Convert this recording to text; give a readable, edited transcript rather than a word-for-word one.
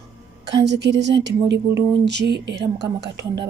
Kanzikirize nti muli bulungi era Mukama Katonda.